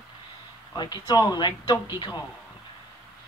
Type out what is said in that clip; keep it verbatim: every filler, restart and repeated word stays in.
Like it's on like Donkey Kong.